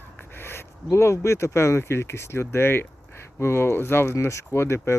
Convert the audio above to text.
Було вбито певну кількість людей, було завдано шкоди.